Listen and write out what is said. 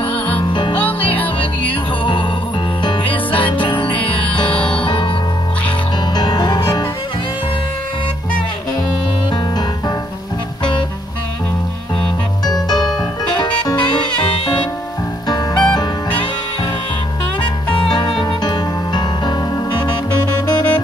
On the avenue. Yes, I do now. Wow.